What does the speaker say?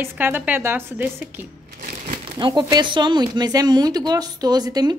Cada pedaço desse aqui. Não compensou muito, mas é muito gostoso e tem muito.